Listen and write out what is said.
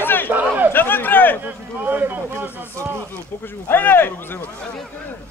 Навътре! Покажи го, да го вземат.